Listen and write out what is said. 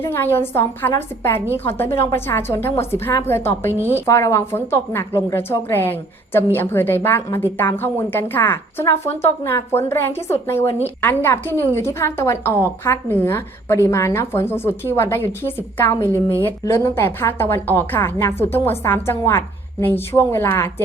มิถุนายน 2518 นี้ขอเตือนพี่น้องประชาชนทั้งหมด 15อำเภอต่อไปนี้เฝ้าระวังฝนตกหนักลมกระโชกแรง จะมีอำเภอใดบ้างมาติดตามข้อมูลกันค่ะสำหรับฝนตกหนักฝนแรงที่สุดในวันนี้ อันดับที่ 1 อยู่ที่ภาคตะวันออก ภาคเหนือ ปริมาณน้ำฝนสูงสุดที่วัดได้อยู่ที่ 19 มิลลิเมตรเริ่มตั้งแต่ภาคตะวันออกค่ะ หนักสุดทั้งหมด 3 จังหวัด ในช่วงเวลา